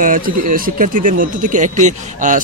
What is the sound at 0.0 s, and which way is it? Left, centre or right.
Speech, right.